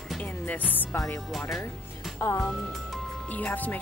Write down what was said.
In this body of water. You have to make